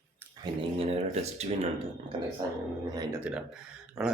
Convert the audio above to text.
പിന്നെ ഇങ്ങനെ ഒരു ഡസ്റ്റ്ബിൻ ഉണ്ട്. നമുക്ക് എന്തെങ്കിലും സാധനങ്ങൾ അതിന്റെ അകത്തിടാം. നമ്മളെ.